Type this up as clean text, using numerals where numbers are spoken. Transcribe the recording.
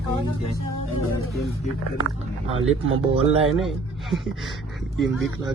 આ લિફ્ટમાં બહુ હલાય નહીં, એમ બીક લાગે.